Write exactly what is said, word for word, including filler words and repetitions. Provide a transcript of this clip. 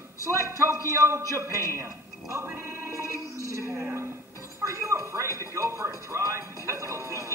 Select Tokyo, Japan. Opening Japan. Are you afraid to go for a drive because of a leaky